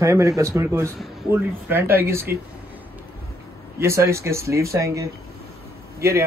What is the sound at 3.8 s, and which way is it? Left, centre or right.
A man's voice, centre.